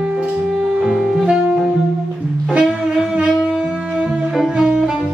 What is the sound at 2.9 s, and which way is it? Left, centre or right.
Wind instrument, centre.